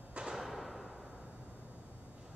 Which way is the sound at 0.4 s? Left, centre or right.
Centre.